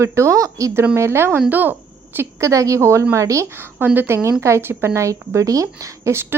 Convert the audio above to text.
ಬಿಟ್ಟು ಇದ್ರ ಮೇಲೆ ಒಂದು ಚಿಕ್ಕದಾಗಿ ಹೋಲ್ ಮಾಡಿ ಒಂದು ತೆಂಗಿನಕಾಯಿ ಚಿಪ್ಪನ್ನು ಇಟ್ಬಿಡಿ. ಎಷ್ಟು.